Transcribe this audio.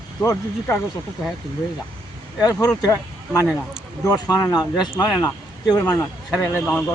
তোর যদি কাগজপত্র হয় তুই লয়ে যা। এরপরও তো মানে না, দোষ মানে না, দেশ মানে না, কেউ মানে না, সেরে আমার।